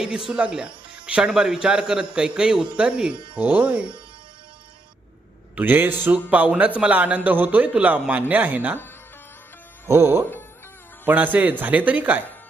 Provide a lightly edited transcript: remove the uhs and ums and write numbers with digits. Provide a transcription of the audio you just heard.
दिसू लागल्या. क्षणभर विचार करत कैकई उत्तरली, होय, तुझे सुख पाहूनच मला आनंद होतोय, तुला मान्य आहे ना? हो, पण असे झाले तरी काय?